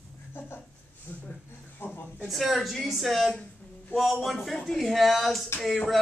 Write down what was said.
And Sarah G said, well, 150 has a